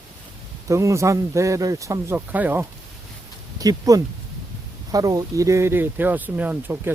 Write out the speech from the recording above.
등산대회를 참석하여 기쁜 하루 일요일이 되었으면 좋겠습니다.